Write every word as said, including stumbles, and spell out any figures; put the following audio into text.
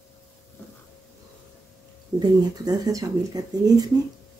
धनिया थोड़ा सा शामिल कर देंगे इसमें।